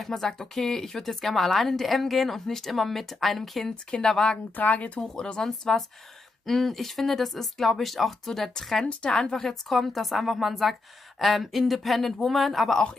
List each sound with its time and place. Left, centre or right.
0.0 s speech: centre
4.0 s speech: centre
4.6 s speech: left
5.0 s speech: centre